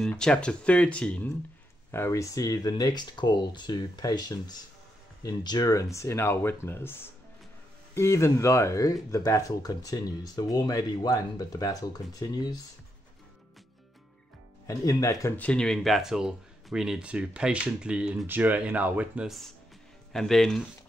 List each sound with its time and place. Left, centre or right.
0.2 s speech: centre
1.9 s speech: left
5.7 s speech: left
14.7 s speech: left
15.3 s speech: centre
16.0 s speech: centre
18.2 s speech: right
20.1 s speech: centre